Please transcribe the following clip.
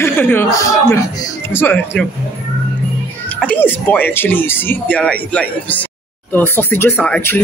Yeah. So, yeah. I think it's boiled actually, you see. They are like you see. The sausages are actually